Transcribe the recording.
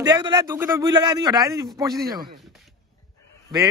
देख तो ले, तू की तो भी लगा दी, हटाई दी, पहुंच नहीं जाओ।